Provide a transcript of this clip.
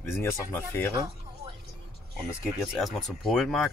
Wir sind jetzt auf einer Fähre und es geht jetzt erstmal zum Polenmarkt.